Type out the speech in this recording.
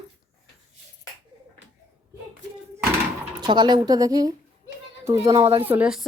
সকালে উঠে দেখি দুজন আমাদের চলে এসছে।